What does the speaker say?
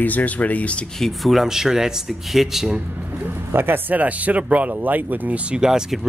Freezers where they used to keep food. I'm sure that's the kitchen. Like I said, I should have brought a light with me so you guys could